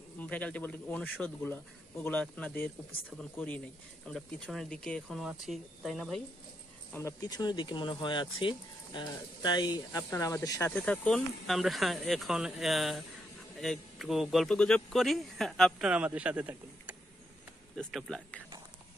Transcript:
Faculty বলতে অনুষদগুলো, ওগুলো আপনাদের উপস্থাপন করি নাই। আমরা পিছনের দিকে এখনো আছি, তাই না ভাই? আমরা পিছনের দিকে মনে হয় আছি। তাই আপনারা আমাদের সাথে থাকুন। আমরা এখন একটু গল্প গুজব করি, আপনারা আমাদের সাথে থাকুন। Best of luck.